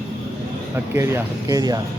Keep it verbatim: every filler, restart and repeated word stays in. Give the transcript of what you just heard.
હકેરિયા હકેરિયા.